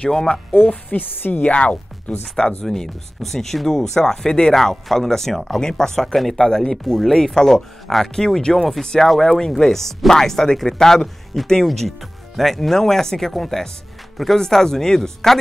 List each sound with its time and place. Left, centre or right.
0.3 s speech: left
1.2 s a woman's voice: left
1.5 s speech: left
2.3 s speech: centre
9.2 s speech: centre